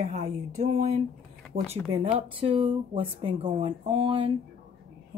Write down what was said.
How you doing? What you been up to? What's been going on?